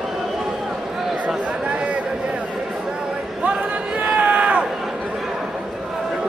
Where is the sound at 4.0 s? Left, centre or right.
Right.